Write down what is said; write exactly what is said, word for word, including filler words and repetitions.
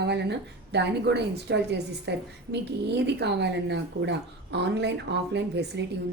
కావాలన్నా దాన్ని కూడా ఇన్స్టాల్ చేసి ఇస్తారు. మీకు ఏది కావాలన్నా కూడా online, offline facility ఉంది.